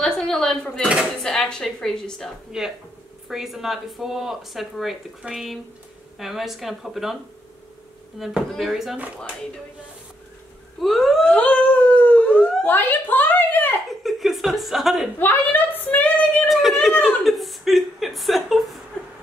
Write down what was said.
Lesson to learn from this is to actually freeze your stuff. Yeah. Freeze the night before, separate the cream. And I'm just going to pop it on and then put the berries on. Why are you doing that? Woo! Why are you pouring it? Because I started. Why are you not smoothing it around? It's smoothing itself.